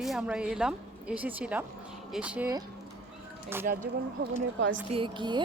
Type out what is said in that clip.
আমরা এসেছিলাম, এসে এই রাজ্যপাল ভবনের পাশ দিয়ে গিয়ে।